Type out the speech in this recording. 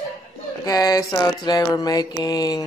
Okay, so today we're making